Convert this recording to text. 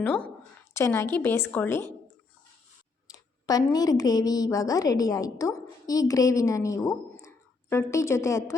ಚೆನ್ನಾಗಿ ಬೇಯಿಸ್ಕೊಳ್ಳಿ. ಪನ್ನೀರ್ ಗ್ರೇವಿ ಇವಾಗ ರೆಡಿ ಆಯಿತು. ಈ ಗ್ರೇವಿನ ನೀವು ರೊಟ್ಟಿ ಜೊತೆ ಅಥವಾ